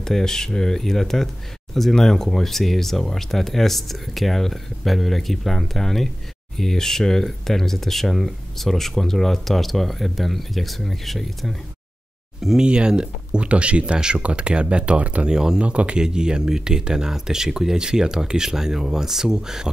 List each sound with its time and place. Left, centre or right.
0.0 s speech: centre
12.5 s speech: right
15.2 s speech: centre
15.6 s speech: right
16.0 s speech: centre